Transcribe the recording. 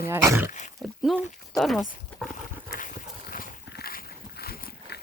Ганяють. Ну, тормоз.